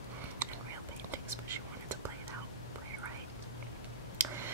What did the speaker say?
and real paintings, but she wanted to play it out, play it right.